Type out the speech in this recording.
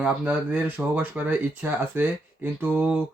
আপনাদের সহবাস করার ইচ্ছা আছে কিন্তু।